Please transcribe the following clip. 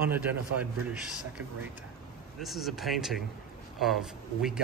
Unidentified British second rate. This is a painting of We.